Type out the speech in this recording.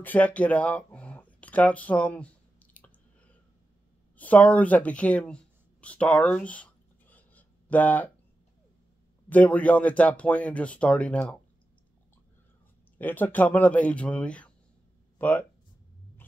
Check it out. It's got some stars that became stars that they were young at that point and just starting out. It's a coming-of-age movie, but